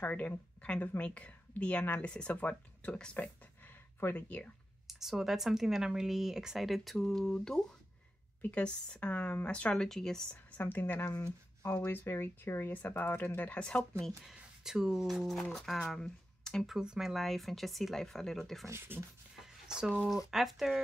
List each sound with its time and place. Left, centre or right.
0.0 s speech: left
4.0 s speech: left
4.8 s speech: centre
10.3 s a woman's voice: left; by 14.1 s centre
14.2 s speech: centre
16.0 s a sound: centre
16.6 s speech: centre
17.1 s speech: centre
18.7 s speech: right
19.4 s a sound: centre
20.0 s speech: centre